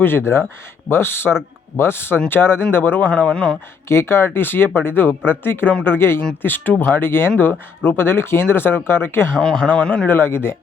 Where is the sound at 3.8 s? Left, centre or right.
Left.